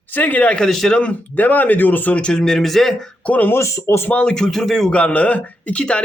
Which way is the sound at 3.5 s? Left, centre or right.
Left.